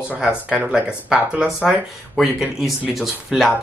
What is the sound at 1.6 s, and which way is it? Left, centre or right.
Speech, centre.